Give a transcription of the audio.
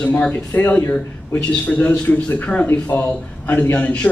A market failure, which is for those groups that currently fall under the uninsured.